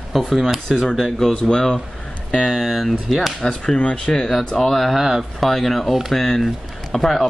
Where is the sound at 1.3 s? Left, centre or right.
Centre.